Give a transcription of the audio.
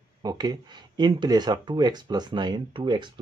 Okay, in place of 2x plus 9, 2x.